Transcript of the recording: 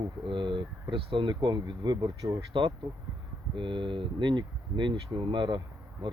Представником від виборчого штату нинішнього мера.